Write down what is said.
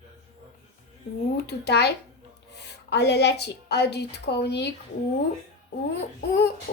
Tutaj. Ale leci. Edit konik. U, u, u.